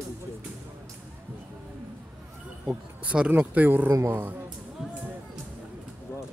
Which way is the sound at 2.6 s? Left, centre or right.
Centre.